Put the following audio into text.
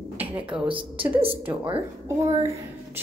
And it goes to this door or